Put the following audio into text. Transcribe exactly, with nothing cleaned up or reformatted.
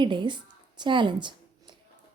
Days challenge.